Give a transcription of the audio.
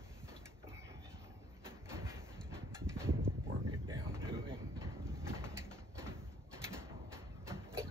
Work it down to him.